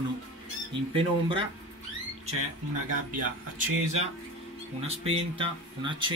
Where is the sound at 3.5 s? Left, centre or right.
Right.